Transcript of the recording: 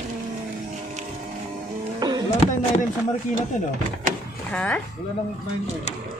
Wala tayong 9M sa Marikina to, no? Ha? Wala nang 9M.